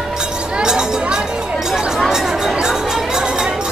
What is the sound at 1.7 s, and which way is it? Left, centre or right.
Chatter, centre.